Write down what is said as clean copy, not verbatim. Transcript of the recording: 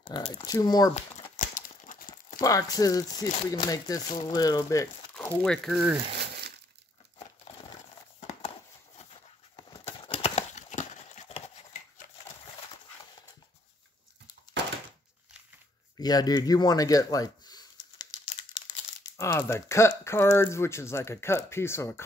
All right, two more boxes. Let's see if we can make this a little bit quicker. Yeah, dude, you want to get like the cut cards, which is like a cut piece of a